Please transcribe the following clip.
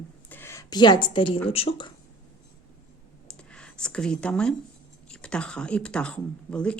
5 тарілочок з квітами і птахом великим.